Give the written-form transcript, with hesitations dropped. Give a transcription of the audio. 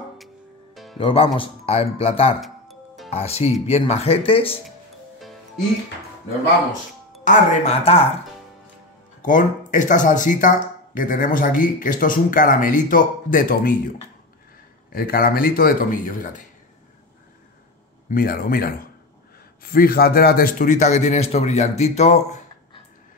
Los vamos a emplatar así, bien majetes. Y nos vamos a rematar con esta salsita que tenemos aquí, que esto es un caramelito de tomillo. El caramelito de tomillo, fíjate. Míralo, míralo. Fíjate la texturita que tiene esto brillantito.